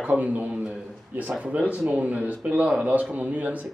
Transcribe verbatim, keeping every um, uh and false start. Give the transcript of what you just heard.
Er kommet nogle, øh, I har sagt farvel til nogle øh, spillere, og der er også kommet nogle nye ansigter.